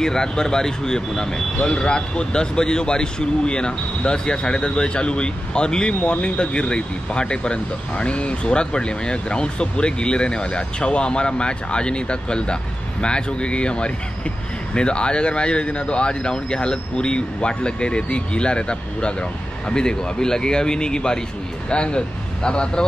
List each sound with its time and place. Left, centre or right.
0.0 s speech: centre